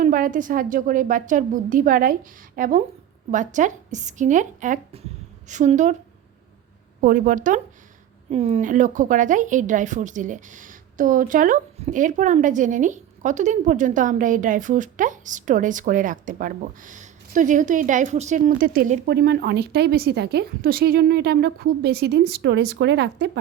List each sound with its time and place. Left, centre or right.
0.0 s a woman's voice: right
7.0 s a woman's voice: right